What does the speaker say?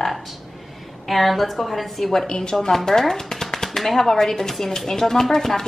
And let's go ahead and see what angel number. You may have already been seeing this angel number. If not,